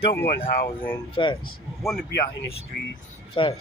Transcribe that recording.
Don't want housing. Facts. Want to be out in the streets. Facts.